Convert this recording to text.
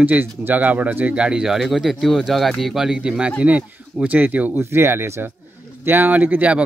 जुन चाहिँ जग्गाबाट चाहिँ गाडी झरेको थियो त्यो जग्गादेखिको अलिकति माथि नै ऊ चाहिँ त्यो उत्रिहालेछ। त्यहाँ अलिकति अब।